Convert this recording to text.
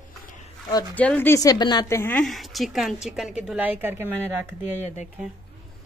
और जल्दी से बनाते हैं चिकन। चिकन की धुलाई करके मैंने रख दिया, ये देखें।